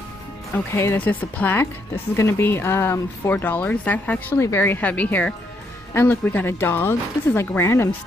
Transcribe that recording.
Okay, this is a plaque. This is going to be $4. That's actually very heavy here. And look, we got a dog. This is like random.